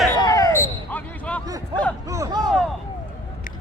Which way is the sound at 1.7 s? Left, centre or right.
Centre.